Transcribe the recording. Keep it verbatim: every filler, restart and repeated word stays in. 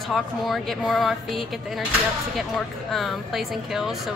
Talk more, get more on our feet, get the energy up to get more um, plays and kills. So.